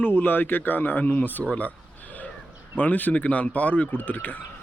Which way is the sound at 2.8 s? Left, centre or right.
Left.